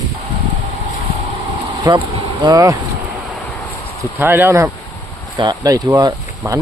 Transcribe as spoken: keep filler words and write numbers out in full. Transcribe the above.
ครับเออ สุดท้ายแล้วนะครับ ก็ได้ถือว่าหมาน